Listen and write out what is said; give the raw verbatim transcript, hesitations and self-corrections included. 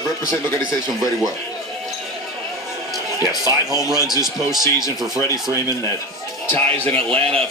Represent the organization very well. Yeah, five home runs this postseason for Freddie Freeman. That ties in Atlanta.